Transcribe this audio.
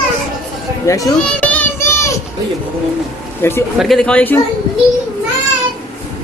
यशु, यशु करके दिखाओ यशु।